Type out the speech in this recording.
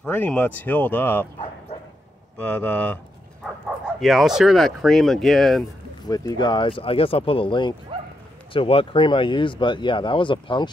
Pretty much healed up. But yeah, I'll share that cream again with you guys. I guess I'll put a link to what cream I used, but yeah, that was a puncture.